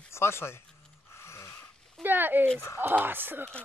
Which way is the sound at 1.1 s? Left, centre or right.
Left.